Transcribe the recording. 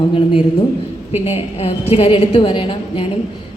നേരുന്നു. പിന്നെ ഒത്തിരി കാര്യം എടുത്തു പറയണം. ഞാനും.